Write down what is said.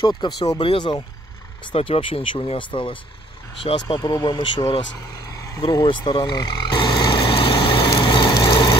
Четко все обрезал. Кстати, вообще ничего не осталось. Сейчас попробуем еще раз. Другой стороной.